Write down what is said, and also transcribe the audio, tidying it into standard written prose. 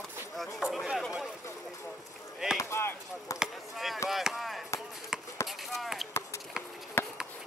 8-5. 8-5.